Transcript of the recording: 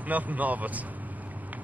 Nothing of it.